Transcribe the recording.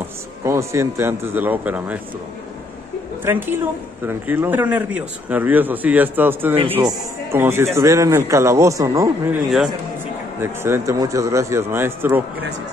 ¿Cómo se siente antes de la ópera, maestro? Tranquilo. Tranquilo. Pero nervioso. Nervioso, sí, ya está usted en su... Como si estuviera en el calabozo, ¿no? Miren ya. Excelente, muchas gracias, maestro. Gracias.